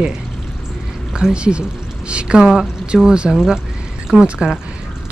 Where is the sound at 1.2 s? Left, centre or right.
Right.